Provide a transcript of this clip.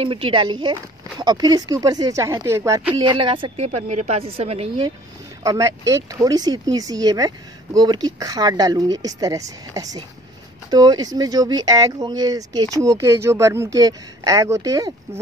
मिट्टी डाली है और फिर इसके ऊपर से चाहे तो एक बार फिर लेयर लगा सकते हैं, पर मेरे पास इस समय नहीं है। और मैं एक थोड़ी सी इतनी सी ये मैं गोबर की खाद डालूंगी इस तरह से ऐसे। तो इसमें जो भी एग होंगे केचुओं के, जो बर्म के एग होते हैं,